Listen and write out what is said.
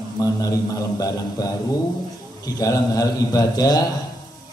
Menerima lembaran baru di dalam hal ibadah.